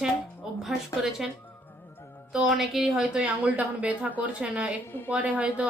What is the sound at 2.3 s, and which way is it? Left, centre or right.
A woman's voice, centre.